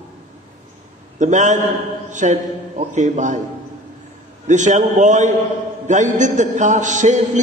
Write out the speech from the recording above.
The man said, "Okay, bye." This young boy guided the car safely.